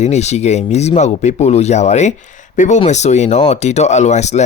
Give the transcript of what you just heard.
တင်းတွေရှိခဲ့ရင်မဇ္ဈိမကိုပေးပို့လို့ရပါတယ်။ပေးပို့မယ်ဆိုရင်တော့ t.ly/